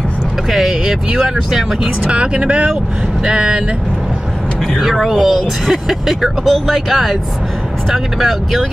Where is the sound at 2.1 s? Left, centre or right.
Right.